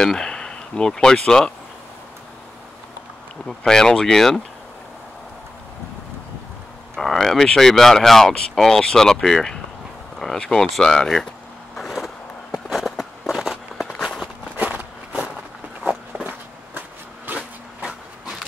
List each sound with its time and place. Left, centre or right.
0.0 s speech: centre
3.4 s speech: centre
7.0 s speech: centre
12.6 s a sound: centre
13.4 s walk: centre
14.6 s walk: right
17.3 s a sound: right